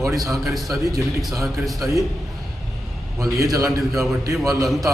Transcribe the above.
Body సహకరిస్తుంది, genetics సహకరిస్తాయి. వాళ్ళ ఏజ్ అలాంటిది కాబట్టి వాళ్ళు అంత.